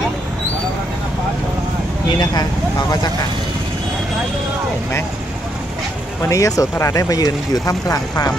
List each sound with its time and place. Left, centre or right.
2.0 s speech: left
6.2 s speech: left